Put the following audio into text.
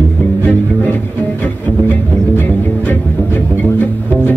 (no speech)